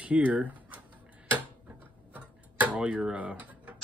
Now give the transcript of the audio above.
Here for all your